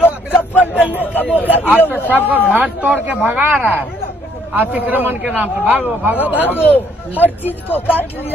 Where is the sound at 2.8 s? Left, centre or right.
Right.